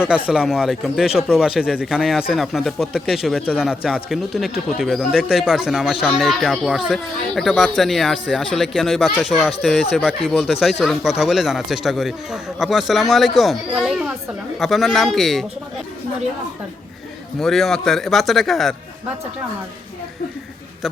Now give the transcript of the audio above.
আসসালামু আলাইকুম। দেশ ও প্রবাসে যে যেখানেই আছেন আপনাদের প্রত্যেককেই শুভেচ্ছা জানাচ্ছে আজকে নতুন একটি প্রতিবেদন। দেখতেই পারছেন আমার সামনে একটি আপু আসছে, একটা বাচ্চা নিয়ে আসছে। আসলে কেন এই বাচ্চা সহ আসতে হয়েছে বা কি বলতে চাই, চলুন কথা বলে জানার চেষ্টা করি। আপু আসসালামু আলাইকুম। ওয়ালাইকুম আসসালাম। আপু আপনার নাম কি? মরিয়ম আক্তার। মরিয়ম আক্তার। এ বাচ্চাটা কার? বাচ্চাটা আমার। তা।